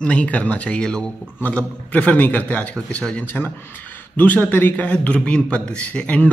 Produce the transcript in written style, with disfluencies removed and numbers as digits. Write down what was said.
नहीं करना चाहिए लोगों को, मतलब प्रेफर नहीं करते आजकल के सर्जन्स, है ना। दूसरा तरीका है दूरबीन पद्धति से,